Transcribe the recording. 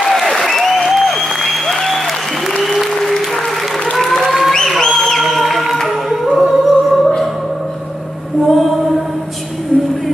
What you.